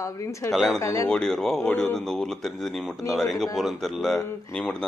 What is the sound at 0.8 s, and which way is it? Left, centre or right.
Speech, left.